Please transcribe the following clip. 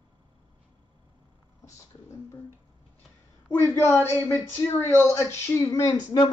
Oscar Lindberg. We've got a Material Achievement number